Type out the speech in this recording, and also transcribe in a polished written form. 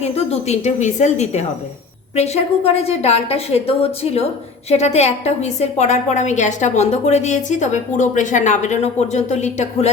কিন্তু 2-3টে হুইসেল দিতে হবে। প্রেশার কুকারে যে ডালটা সেদ্ধ হচ্ছিল সেটাতে একটা হুইসেল পড়ার পর আমি গ্যাসটা বন্ধ করে দিয়েছি। তবে পুরো প্রেশার না বেরোনো পর্যন্ত লিডটা খোলা।